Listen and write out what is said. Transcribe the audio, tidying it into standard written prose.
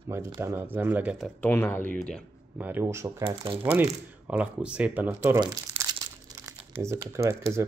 Majd utána az emlegetett Tonali, ugye. Már jó sok kártyánk van itt, alakul szépen a torony. Nézzük a következő.